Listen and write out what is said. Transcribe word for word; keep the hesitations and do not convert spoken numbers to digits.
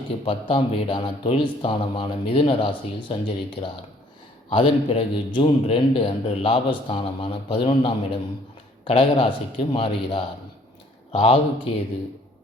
பத்தாம் வீடான தொழில் ஸ்தானமான மிதுன ராசியில் சஞ்சரிக்கிறார். அதன் பிறகு ஜூன் ரெண்டு அன்று லாபஸ்தானமான பதினொன்றாம் இடம் கடகராசிக்கு மாறுகிறார். ராகு கேது.